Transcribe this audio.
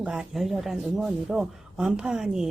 열렬한 응원으로 완판이.